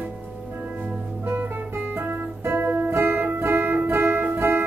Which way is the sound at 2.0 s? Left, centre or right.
Right.